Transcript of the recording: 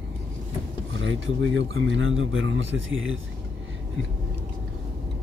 Por ahí estuve yo caminando, pero no sé si es ese.